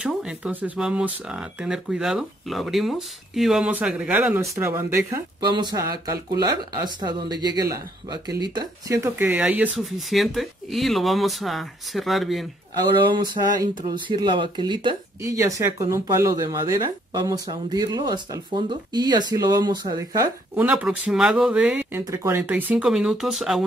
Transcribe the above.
Entonces vamos a tener cuidado. Lo abrimos y vamos a agregar a nuestra bandeja. Vamos a calcular hasta donde llegue la baquelita. Siento que ahí es suficiente y lo vamos a cerrar bien. Ahora vamos a introducir la baquelita y ya sea con un palo de madera vamos a hundirlo hasta el fondo y así lo vamos a dejar un aproximado de entre 45 minutos a